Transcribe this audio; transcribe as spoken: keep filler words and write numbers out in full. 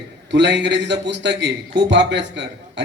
तुला इंग्रजीचं पुस्तक आहे, खूप अभ्यास कर.